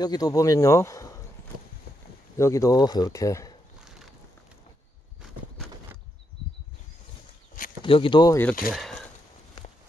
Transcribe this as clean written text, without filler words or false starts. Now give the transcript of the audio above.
여기도 보면요, 여기도 이렇게, 여기도 이렇게.